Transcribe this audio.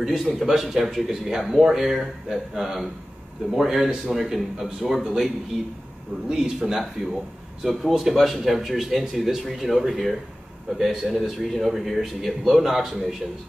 Reducing the combustion temperature because you have more air, that the more air in the cylinder can absorb the latent heat released from that fuel. So it cools combustion temperatures into this region over here. Okay, so into this region over here, so you get low NOx emissions.